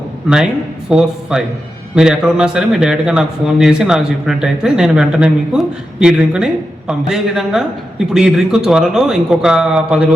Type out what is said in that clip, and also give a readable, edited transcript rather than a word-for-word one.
945. మీరు ఎక్కడున్నా సరే మీరు డైరెక్ట్గా నాకు ఫోన్ చేసి నాకు చెప్పినట్టయితే నేను వెంటనే మీకు ఈ డ్రింక్ని అదేవిధంగా ఇప్పుడు ఈ డ్రింక్ త్వరలో ఇంకొక 10